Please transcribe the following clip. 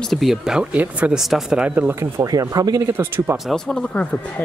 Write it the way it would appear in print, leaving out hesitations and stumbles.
To be about it for the stuff that I've been looking for here. I'm probably going to get those two pops. I also want to look around for